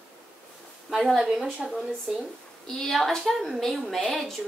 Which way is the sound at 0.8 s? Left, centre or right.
Centre.